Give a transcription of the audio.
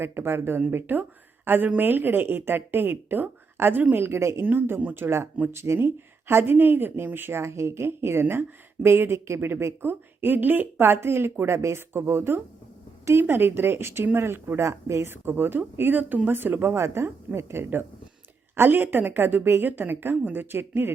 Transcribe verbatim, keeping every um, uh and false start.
ಕಟ್ಟಬಾರ್ದು ಅಂದ್ಬಿಟ್ಟು ಅದ್ರ ಮೇಲ್ಗಡೆ ಈ ತಟ್ಟೆ ಇಟ್ಟು ಅದ್ರ ಮೇಲ್ಗಡೆ ಇನ್ನೊಂದು ಮುಚ್ಚಳ ಮುಚ್ಚಿದ್ದೀನಿ. ಹದಿನೈದು ನಿಮಿಷ ಹೀಗೆ ಇದನ್ನು ಬೇಯೋದಕ್ಕೆ ಬಿಡಬೇಕು. ಇಡ್ಲಿ ಪಾತ್ರೆಯಲ್ಲಿ ಕೂಡ ಬೇಯಿಸ್ಕೋಬೋದು, ಸ್ಟೀಮರ್ ಇದ್ದರೆ ಸ್ಟೀಮರಲ್ಲಿ ಕೂಡ ಬೇಯಿಸ್ಕೋಬೋದು. ಇದು ತುಂಬ ಸುಲಭವಾದ ಮೆಥಡ್. ಅಲ್ಲಿಯ ತನಕ, ಅದು ಬೇಯೋ ತನಕ ಒಂದು ಚಟ್ನಿ.